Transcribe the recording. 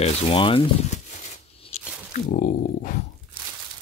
There's one. Ooh.